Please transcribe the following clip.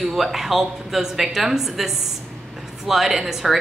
Help those victims. This flood and this hurricane.